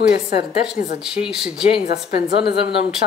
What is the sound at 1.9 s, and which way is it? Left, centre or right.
Speech, left.